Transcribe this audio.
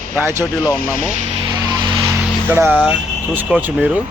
రాయచోటిలో ఉన్నాము. ఇక్కడ చూసుకోవచ్చు మీరు.